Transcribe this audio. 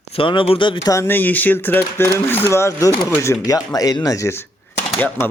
Sonra burada bir tane yeşil traktörümüz var. Dur babacığım, yapma, elin acır. Yapma.